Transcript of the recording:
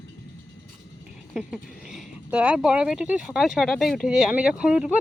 তো আর বড় বেটি তো সকাল 6টাতেই উঠে যায়, আমি যখন উঠবো।